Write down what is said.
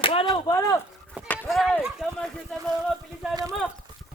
ઉભા રહો, ઉભા રહો. એ, તમારે ખેતરમાં પેલી સાઈડમાં.